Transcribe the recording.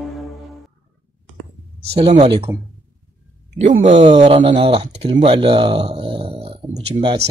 السلام عليكم. اليوم رانا راح نتكلموا على مجمعات.